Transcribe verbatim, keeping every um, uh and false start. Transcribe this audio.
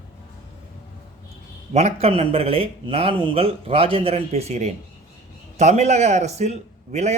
வணக்கம் நண்பர்களே, நான் உங்கள் ராஜேந்திரன் பேசுகிறேன். தமிழக அரசில் விளையா.